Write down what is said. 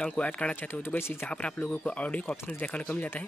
को ऐड करना चाहते हो तो गाइस यहाँ पर आप लोगों को ऑडियो का ऑप्शन देखने को मिल जाता है।